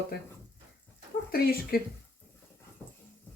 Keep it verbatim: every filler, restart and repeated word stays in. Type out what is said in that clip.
Так трішки.